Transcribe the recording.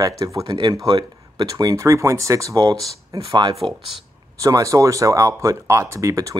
Effective with an input between 3.6 volts and 5 volts. So my solar cell output ought to be between